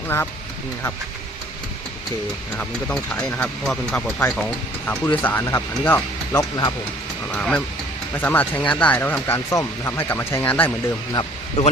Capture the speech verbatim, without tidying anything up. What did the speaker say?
นะครับนี่ครับ โอเคนะครับมันก็ต้องใช้นะครับเพราะว่าเป็นความปลอดภัยของอาผู้โดยสารนะครับ อันนี้ก็ล็อกนะครับผมอ่าไม่ไม่สามารถใช้งานได้เราทำการซ่อมนะครับให้กลับมาใช้งานได้เหมือนเดิมนะครับ